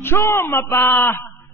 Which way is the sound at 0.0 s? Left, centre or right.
Left.